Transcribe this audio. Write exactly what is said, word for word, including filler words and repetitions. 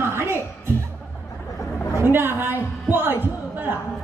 หมานี่ มึงด่าใคร กูเอ่ยชื่อปะล่ะ